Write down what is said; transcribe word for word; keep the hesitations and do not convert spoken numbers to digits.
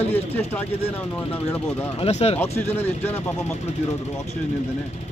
ಎಷ್ಟೆಷ್ಟು ಆಗಿದೆ ನಾವು ನಾವು ಹೇಳ್ಬೋದಾ? ಅಲ್ಲ ಸರ್. ಆಕ್ಸಿಜನ್ ಅಲ್ಲಿ ಎಷ್ಟು ಜನ ಪಾಪ ಮಕ್ಕಳು ತೀರೋದ್ರು ಆಕ್ಸಿಜನ್ ಇಲ್ದೇನೆ.